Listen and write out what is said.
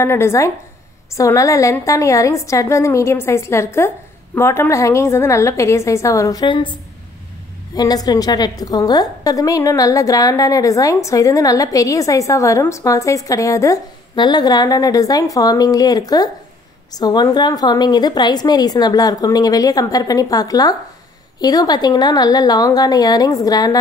Design. So நல்ல லென்த்தான earrings, stud வந்து medium சைஸில் இருக்குது. பாட்டமில் ஹேங்கிங்ஸ் வந்து நல்ல பெரிய சைஸாக வரும் ஃப்ரெண்ட்ஸ். என்ன ஸ்க்ரீன்ஷாட் எடுத்துக்கோங்க. அதுவுமே இன்னும் நல்ல கிராண்டான டிசைன். ஸோ இது வந்து நல்ல பெரிய சைஸாக வரும், ஸ்மால் சைஸ் கிடையாது. நல்ல கிராண்டான டிசைன் ஃபார்மிங்லேயே இருக்குது. So 1 gram farming இது. ப்ரைஸ்மே ரீசனபிளாக இருக்கும். நீங்கள் வெளியே கம்பேர் பண்ணி பார்க்கலாம். இதுவும் பார்த்தீங்கன்னா நல்ல லாங்கான இயரிங்ஸ், கிராண்டான.